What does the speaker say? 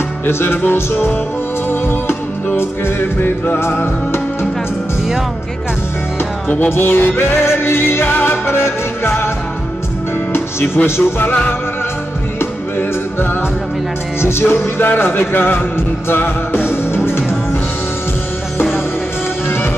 Ese hermoso mundo que me da. ¡Qué canción, qué canción! ¿Cómo volvería a predicar si fue su palabra mi verdad? Pablo Milanés. Si se olvidara de cantar. Julio.